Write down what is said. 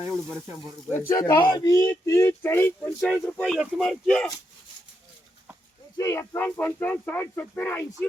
110, 20, 30, 40, 45 रुपये S mark. 151, 55, 60, 70, 80.